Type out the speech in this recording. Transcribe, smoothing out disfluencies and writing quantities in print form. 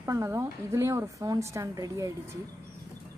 பண்ணதும் இதுலேயும் ஒரு phone stand ready ஆகிடுச்சு.